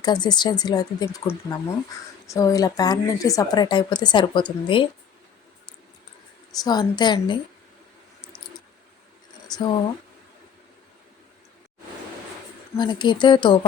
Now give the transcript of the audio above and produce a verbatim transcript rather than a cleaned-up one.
కన్సిస్టెన్సీలో అయితే దింపుకుంటున్నాము. సో ఇలా ప్యాన్ నుంచి సపరేట్ అయిపోతే సరిపోతుంది. సో అంతే అండి. సో మనకైతే తోప.